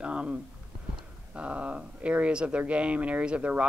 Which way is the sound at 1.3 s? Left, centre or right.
Right.